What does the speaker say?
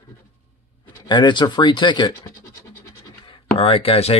And it's a free ticket. All right, guys. Hey,